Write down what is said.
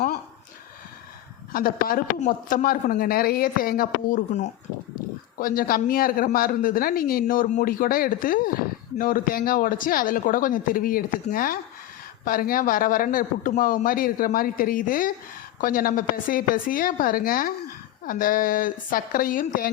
அந்த பருப்பு மொத்தமாக இருக்கணுங்க, நிறைய தேங்காய் பூ இருக்கணும். கொஞ்சம் கம்மியாக இருக்கிற மாதிரி இருந்ததுன்னா நீங்கள் இன்னொரு மூடி கூட எடுத்து இன்னொரு தேங்காய் உடச்சி அதில் கூட கொஞ்சம் திருவி எடுத்துக்கங்க. பாருங்கள், வர வரன்னு புட்டு மாவு மாதிரி இருக்கிற மாதிரி தெரியுது. கொஞ்சம் நம்ம பிசைய பிசைய பாருங்கள், அந்த சர்க்கரையும் தேங்காய்.